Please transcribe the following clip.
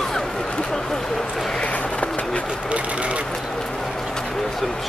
Není to pravda. Já jsem